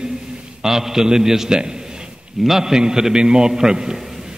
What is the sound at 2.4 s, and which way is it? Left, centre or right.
A man's voice, centre.